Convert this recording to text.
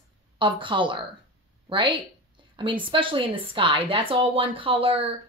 of color, right? I mean, especially in the sky, that's all one color.